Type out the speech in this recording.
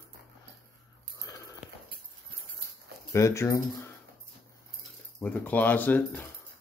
Bedroom with a closet.